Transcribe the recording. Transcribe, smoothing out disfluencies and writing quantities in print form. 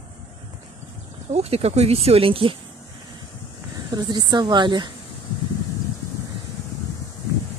Ух ты, какой веселенький. Разрисовали.